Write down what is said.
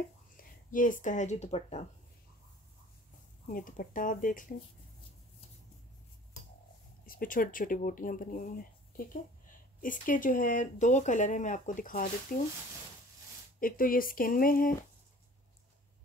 ये इसका है जी दुपट्टा, ये दुपट्टा आप देख लें, इस पर छोटी छोटी बूटियाँ बनी हुई हैं, ठीक है। इसके जो है दो कलर है, मैं आपको दिखा देती हूँ। एक तो ये स्किन में है।